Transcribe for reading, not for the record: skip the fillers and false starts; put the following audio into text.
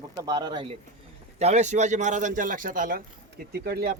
फक्त 12 राहिले. त्यावेळेस शिवाजी महाराजांच्या लक्षात आलं की तिकडली.